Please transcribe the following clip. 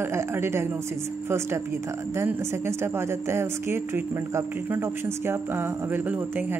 Early diagnosis, first step ये था। Then second step आ जाता है उसके ट्रीटमेंट का। ट्रीटमेंट ऑप्शंस क्या अवेलेबल होते हैं?